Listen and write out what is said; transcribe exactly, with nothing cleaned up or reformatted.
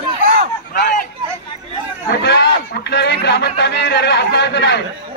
कृपया कुठल्याही ग्रामस्थांनी रेल्वे हात लावायचं नाही.